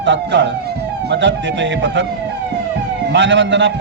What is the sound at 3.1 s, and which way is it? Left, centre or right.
Speech, right.